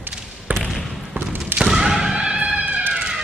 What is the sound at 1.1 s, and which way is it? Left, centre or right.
Thump, right.